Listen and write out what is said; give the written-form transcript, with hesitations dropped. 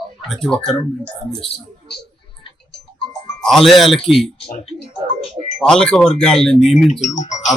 ప్రతి ఒక్కరూ మేము పనిచేస్తున్నాం. ఆలయాలకి పాలక వర్గాల్ని నియమించడం.